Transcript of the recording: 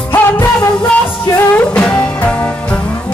I never lost you.